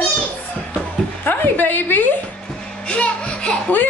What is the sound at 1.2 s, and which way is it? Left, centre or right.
Speech, left.